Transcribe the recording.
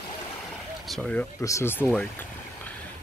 So yep, this is the lake.